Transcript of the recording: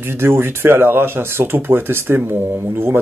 Vidéo vite fait à l'arrache, hein, c'est surtout pour tester mon nouveau